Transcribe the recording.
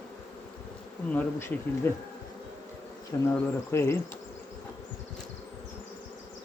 Bunları bu şekilde kenarlara koyayım.